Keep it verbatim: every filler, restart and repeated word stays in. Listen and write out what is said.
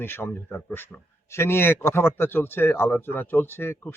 সমঝোতার প্রশ্ন, সে নিয়ে কথাবার্তা চলছে, আলোচনা চলছে। খুব।